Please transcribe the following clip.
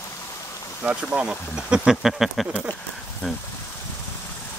It's not your mama.